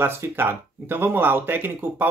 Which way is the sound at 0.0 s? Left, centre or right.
Right.